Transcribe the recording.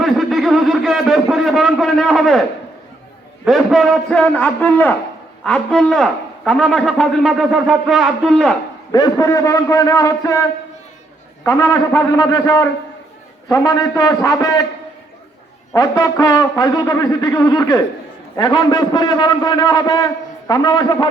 সিদ্দিকী হুজুরকে বেশ পরিয়ে বরণ করে নেওয়া হবে। বেশ পড়াচ্ছেন আব্দুল্লাহ, আব্দুল্লাহ কামরা মাসক ফাজিল মাদ্রাসার ছাত্র আব্দুল্লাহ। বেশ পরিয়ে বরণ করে নেওয়া হচ্ছে কামরা মাসক ফাজিল মাদ্রাসার সম্মানিত সাবেক অধ্যক্ষ ফাইজুল কবির সিদ্দিকী হুজুরকে। এখন বেশ পরিয়ে বরণ করে নেওয়া হবে কামরা মাসক।